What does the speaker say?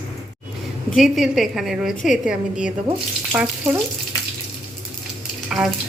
যে তেলটা এখানে রয়েছে এতে আমি দিয়ে দেবো 5 ফোড়ন আর